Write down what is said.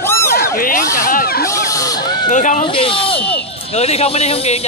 Chuyện trời ơi. Người không không kiền. Người đi không đi không kiền.